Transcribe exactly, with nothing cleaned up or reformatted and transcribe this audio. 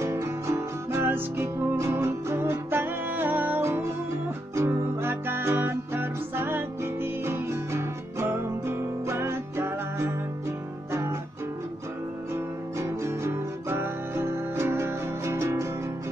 Meskipun ku tahu ku akan tersakiti, membuat jalan cintaku berubah.